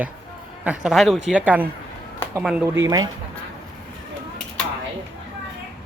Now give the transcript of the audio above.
อ่ะสตาร์ทให้ดูอีกทีแล้วกัน ว่ามันดูดีไหม ขาย